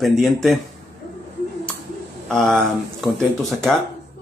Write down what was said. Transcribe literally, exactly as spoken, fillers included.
Pendiente. Uh, contentos acá.